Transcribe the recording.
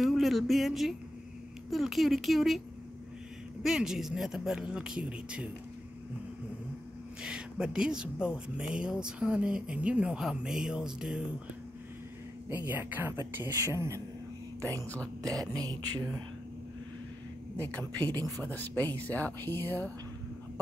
Little Benji. Little cutie cutie. Benji's nothing but a little cutie too. But these are both males, honey, and you know how males do. They got competition and things of that nature. They're competing for the space out here.